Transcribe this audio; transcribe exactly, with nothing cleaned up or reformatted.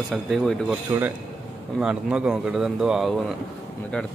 സ്ഥലത്തേക്ക് പോയിട്ട് കുറച്ചുകൂടെ ഒന്ന് നടന്നൊക്കെ നോക്കട്ടെ, ഇതെന്തോ ആവുമെന്ന്. എന്നിട്ട് അടുത്ത.